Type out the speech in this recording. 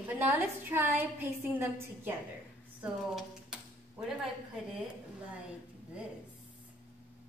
But now let's try pasting them together. So what if I put it like this?